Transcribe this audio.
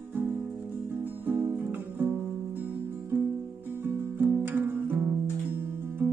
(no speech)